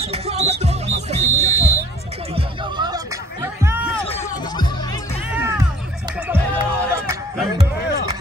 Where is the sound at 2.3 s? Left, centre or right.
Centre.